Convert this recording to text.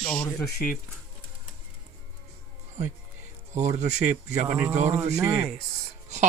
Old ship. はい。Old ship, Japanese old ship. Nice.